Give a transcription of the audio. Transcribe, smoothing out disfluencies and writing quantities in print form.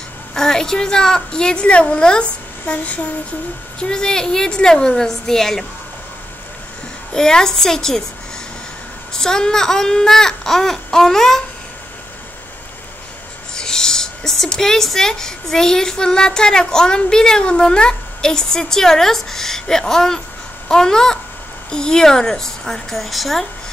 İkimiz de 7 level'ız. Ben şu an ikimiz de 7 level'ız diyelim. Veya 8. Sonra onu Space'e zehir fırlatarak onun bir level'ını eksiltiyoruz ve onu yiyoruz arkadaşlar.